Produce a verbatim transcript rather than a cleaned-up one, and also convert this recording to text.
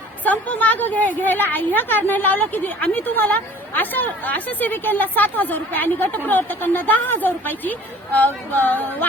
संप माग घ्यायला ह्या कारणाने लावला की आम्ही तुम्हाला अशा अशा सेविकांना सात हजार रुपये आणि गटप्रवर्तकांना दहा हजार रुपयाची अ, अ,